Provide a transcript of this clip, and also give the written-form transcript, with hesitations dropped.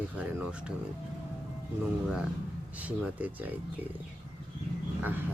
পারে নষ্টামির নোংরা সীমাতে যাইতে। আহা।